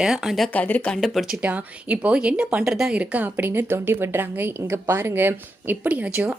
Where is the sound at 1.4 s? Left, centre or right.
Right.